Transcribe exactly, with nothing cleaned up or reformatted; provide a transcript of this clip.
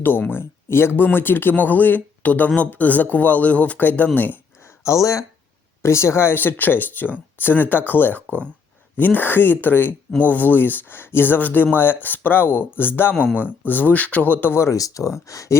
Відомий. Якби ми тільки могли, то давно б закували його в кайдани. Але, присягаюся честю, це не так легко. Він хитрий, мов лис, і завжди має справу з дамами з вищого товариства. І